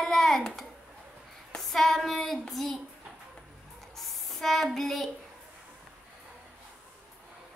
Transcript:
Salade, samedi, sablé.